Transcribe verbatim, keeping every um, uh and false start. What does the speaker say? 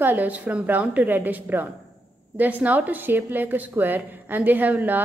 Colors from brown to reddish brown. Their snout is shaped like a square and they have large